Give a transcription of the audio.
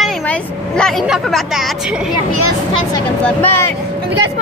Anyways, not enough about that. Yeah, he has 10 seconds left. But if you guys